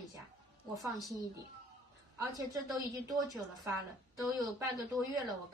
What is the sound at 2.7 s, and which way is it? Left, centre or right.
Speech, centre.